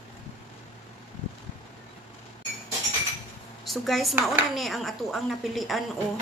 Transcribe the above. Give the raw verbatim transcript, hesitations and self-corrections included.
So guys, mauna ni ang atuang napilian o.